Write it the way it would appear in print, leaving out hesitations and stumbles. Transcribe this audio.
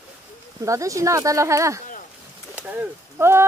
Đó tôi xin nó ta lo hay là.